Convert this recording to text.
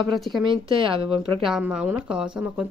Praticamente avevo in programma una cosa, ma